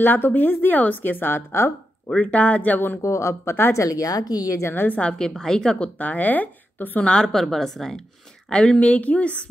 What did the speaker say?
तो भेज दिया उसके साथ। अब उल्टा जब उनको अब पता चल गया कि ये जनरल साहब के भाई का कुत्ता है तो सुनार पर बरस रहे हैं। I will make you.